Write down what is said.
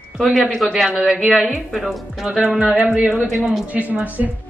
Todo el día picoteando de aquí a allí, pero que no tenemos nada de hambre. Yo creo que tengo muchísima sed.